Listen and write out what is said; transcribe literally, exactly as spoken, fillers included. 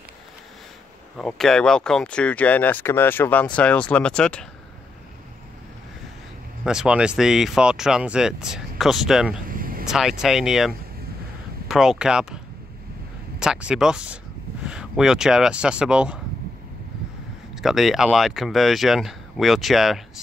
Okay, welcome to J N S Commercial Van Sales Limited. This one is the Ford Transit Custom Titanium Pro Cab Taxi Bus, wheelchair accessible. It's got the Allied conversion, wheelchair